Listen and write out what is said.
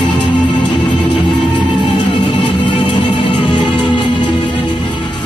(no speech)